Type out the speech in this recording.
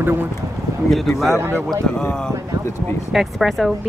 One? Yeah, the lavender with the This piece. Espresso.